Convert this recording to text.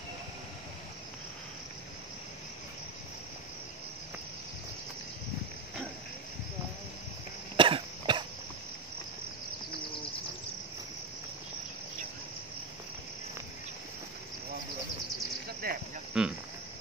Rất đẹp nhá. Ừ.